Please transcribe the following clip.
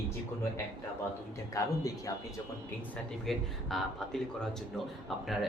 যে কোনো একটা বা দুইটা কারণ দেখে আপনি যখন টিন সার্টিফিকেট বাতিল করার জন্য আপনার